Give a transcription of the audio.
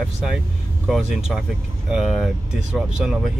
Left side, causing traffic disruption over here.